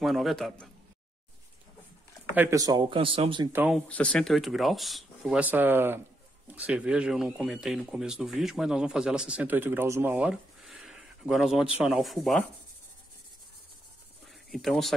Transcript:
Uma nova etapa. Aí, pessoal, alcançamos então 68 graus. Essa cerveja eu não comentei no começo do vídeo, mas nós vamos fazer ela 68 graus uma hora. Agora nós vamos adicionar o fubá. Então eu saí